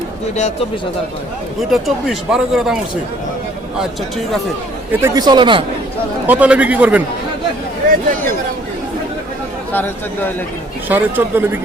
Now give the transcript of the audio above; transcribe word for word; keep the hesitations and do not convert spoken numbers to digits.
দুইটা চব্বিশ হাজার করে। দুইটা চব্বিশ, বারো করে দাম হচ্ছে। আচ্ছা ঠিক আছে, এতে কি চলে না? কত হলে বিক্রি করবেন? সাড়ে চোদ্দ হইলে কি? সাড়ে চোদ্দ হলে বিক্রি।